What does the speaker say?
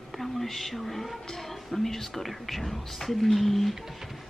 But I want to show it. Let me just go to her channel. Sydney.